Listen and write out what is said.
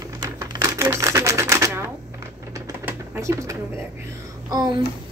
Here's the now. I keep looking over there.